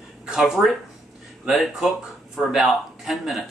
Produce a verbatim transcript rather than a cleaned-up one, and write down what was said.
Cover it, let it cook for about ten minutes.